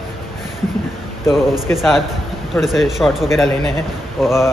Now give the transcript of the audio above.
तो उसके साथ थोड़े से शॉर्ट्स वगैरह लेने हैं। और।